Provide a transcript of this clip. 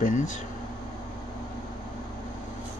Bins.